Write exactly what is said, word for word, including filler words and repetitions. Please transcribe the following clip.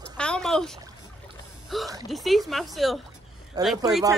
I almost deceased myself like three times.